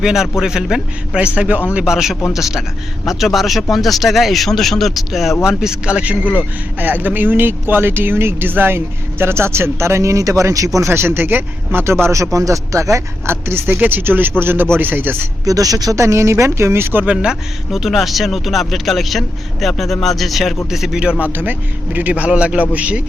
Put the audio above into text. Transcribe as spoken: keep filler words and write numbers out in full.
আর পরে ফেলবেন। প্রাইস থাকবে অনলি বারোশো পঞ্চাশ টাকা, মাত্র বারোশো পঞ্চাশ টাকা। এই সুন্দর সুন্দর ওয়ান পিস কালেকশনগুলো, একদম unique quality, unique design যারা চাচ্ছেন তারা নিয়ে নিতে পারেন শিপন ফ্যাশন থেকে মাত্র বারোশো পঞ্চাশ টাকায়। আটত্রিশ থেকে ছিচল্লিশ পর্যন্ত বডি সাইজ আছে। প্রিয় দর্শক শ্রোতা, নিয়ে নেবেন, কেউ মিস করবেন না। নতুন আসছে, নতুন আপডেট কালেকশন, তাই আপনাদের মাঝে শেয়ার করতেছি ভিডিওর মাধ্যমে। ভিডিওটি ভালো লাগলে অবশ্যই।